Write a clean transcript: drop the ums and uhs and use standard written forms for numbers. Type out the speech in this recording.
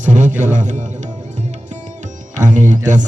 सुरू केला आणि त्या.